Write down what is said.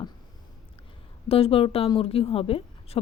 10-12টা মুরগি হবে।